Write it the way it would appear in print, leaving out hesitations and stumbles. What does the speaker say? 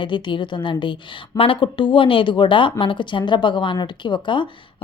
తీరుతుందండి. మనకు 2 అనేది కూడా మనకు చంద్ర భగవానుడికి ఒక